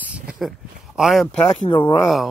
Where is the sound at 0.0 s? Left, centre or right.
Centre.